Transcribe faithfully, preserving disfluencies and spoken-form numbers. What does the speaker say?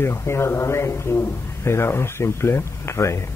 He was only a king. Era un simple rey.